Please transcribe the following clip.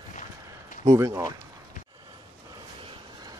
Moving on.